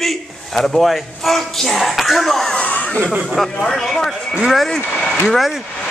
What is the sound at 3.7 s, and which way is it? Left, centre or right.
Speech, centre.